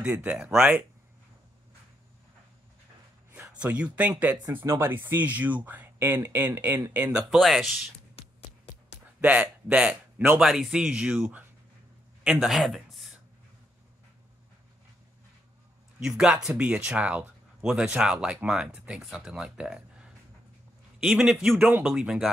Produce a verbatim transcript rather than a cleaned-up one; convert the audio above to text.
Did that, right? So you think that since nobody sees you in in in in the flesh, that that nobody sees you in the heavens. You've got to be a child with a childlike mind to think something like that. Even if you don't believe in God.